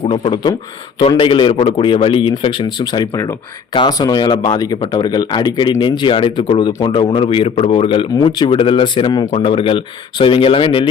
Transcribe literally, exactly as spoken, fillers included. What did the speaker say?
குணப்படுத்தும். தொண்டைகள் ஏற்படக்கூடிய வலி, இன்ஃபெக்ஷன்ஸும் சரி பண்ணிடும். காச நோயால் பாதிக்கப்பட்டவர்கள், அடிக்கடி நெஞ்சு அடைத்துக் கொள்வது போன்ற உணர்வு ஏற்படுபவர்கள், மூச்சு விடுதலில் சிரமம் கொண்டவர்கள், ஸோ இவங்க எல்லாமே நெல்லி.